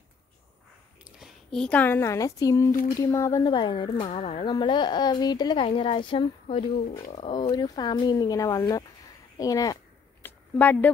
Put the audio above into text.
ഈ കാണുന്നതാണ് സിന്ദൂരി മാവെന്ന് പറയുന്നൊരു മാവാണ്. നമ്മൾ വീട്ടിൽ കഴിഞ്ഞ പ്രാവശ്യം ഒരു ഫാമിൽ നിന്ന് ഇങ്ങനെ വന്ന് ഇങ്ങനെ ബഡ്.